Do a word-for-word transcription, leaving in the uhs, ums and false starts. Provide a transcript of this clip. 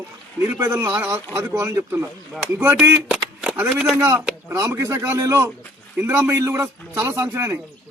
నిరుపేదలను ఆ- ఆ- ఆదుకోవాలని చెప్తున్నా. ఇంకోటి, అదేవిధంగా రామకృష్ణ కాలనీలో ఇందిరమ్మ ఇల్లు కూడా చాలా శాంక్షన్ అయినాయి.